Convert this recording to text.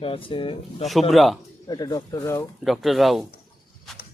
আছে শুভ্রা। এটা ডক্টর রাও। ডক্টর রাও।